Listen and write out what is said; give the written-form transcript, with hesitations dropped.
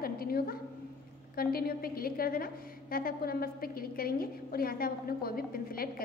Continue का, continue पे click कर देना। यहाँ से आपको नंबर्स पे क्लिक करेंगे और यहाँ से आप अपने कोई भी पिन सेलेक्ट कर।